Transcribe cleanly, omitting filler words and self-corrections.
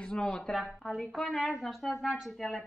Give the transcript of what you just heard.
Iznutra. Ali ko ne zna šta znači.